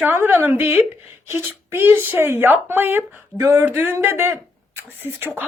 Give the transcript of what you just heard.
Şahnur Hanım deyip hiçbir şey yapmayıp gördüğünde de siz çok